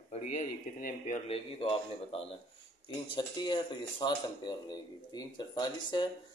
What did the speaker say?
पड़ी है, ये कितने एम्पेयर लेगी तो आपने बताना है। 336 है तो ये 7 एम्पेयर लेगी, 344 है।